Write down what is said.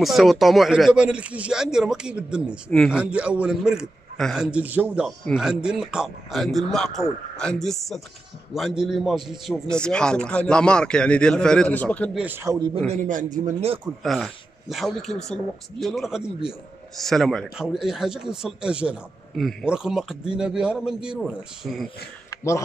مستوى الطموح. دابا أنا اللي كيجي عندي راه ما كيبدلنيش. عندي اولا مرقد، عندي الجودة، عندي النقاء، عندي المعقول، عندي الصدق، وعندي l'image اللي تشوفنا بها. سبحان الله، la marque يعني ديال الفريد. علاش ما كنبيعش الحولي؟ بان أنا ما عندي ما ناكل. الحولي كيوصل الوقت ديالو راه غادي نبيعو. السلام عليكم. الحولي اي حاجة كيوصل أجلها، وراه كون ما قدينا بها راه ما نديروهاش. مرحبا.